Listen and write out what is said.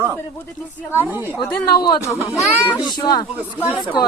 Переводитись як Ні. Один на одного. Що? Дивіться.